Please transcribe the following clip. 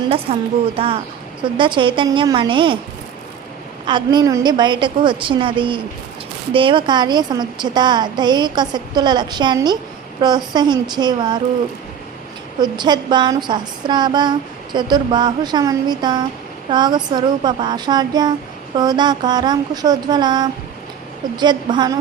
సంభూత, శుద్ధ చైతన్యం అనే అగ్ని నుండి బయటకు వచ్చినది. దేవకార్య సముచిత, దైవిక శక్తుల లక్ష్యాన్ని ప్రోత్సహించేవారు. ఉద్యద్భాను సహస్రాభ చతుర్బాహు సమన్విత రాగస్వరూప పాషాఢ్య క్రోధాకారాంకుశోజ్వల. ఉద్యద్భాను.